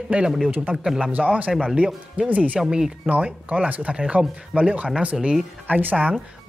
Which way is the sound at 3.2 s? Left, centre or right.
Right.